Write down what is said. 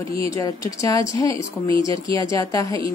और ये जो इलेक्ट्रिक चार्ज है इसको मेजर किया जाता है।